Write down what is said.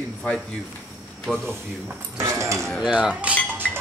Invite you, both of you, just to be here. Yeah.